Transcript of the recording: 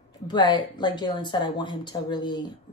But like Jaylynn said, I want him to really